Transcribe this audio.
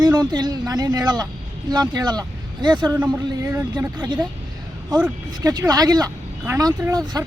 ಜಮೀನು ಅಂತ ಇಲ್ಲಿ ನಾನೇನು ಹೇಳಲ್ಲ, ಇಲ್ಲ ಅಂತ ಹೇಳಲ್ಲ. ಅದೇ ಸರ್ವೆ ನಂಬರಲ್ಲಿ ಏಳೆಂಟು ಜನಕ್ಕಾಗಿದೆ. ಅವ್ರಿಗೆ ಸ್ಕೆಚ್ಗಳಾಗಿಲ್ಲ, ಕಾರಣಾಂತರಗಳ.